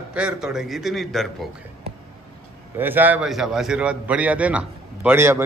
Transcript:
पैर तोड़ेंगे, इतनी डरपोक है। तो ऐसा है भाई साहब, आशीर्वाद बढ़िया देना, बढ़िया।